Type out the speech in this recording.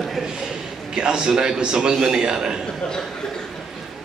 क्या सुना है, कुछ समझ में नहीं आ रहा है।